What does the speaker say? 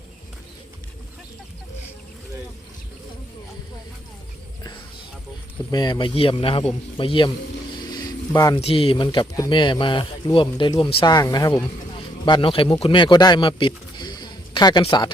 คุณแม่มาเยี่ยมนะครับผมมาเยี่ยม บ้านที่มันกับคุณแม่มาร่วมได้ร่วมสร้างนะครับผม บ้านน้องไข่มุกคุณแม่ก็ได้มาปิด ค่ากันศาสตร์